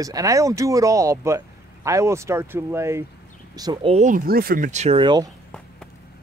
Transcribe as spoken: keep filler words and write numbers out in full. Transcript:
And I don't do it all, but I will start to lay some old roofing material.